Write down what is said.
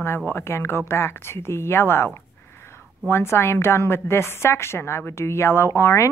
And I will again go back to the yellow. Once I am done with this section, I would do yellow, orange.